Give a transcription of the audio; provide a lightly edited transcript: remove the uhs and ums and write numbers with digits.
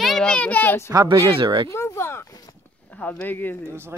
How big is it, Rick? Move on. How big is it?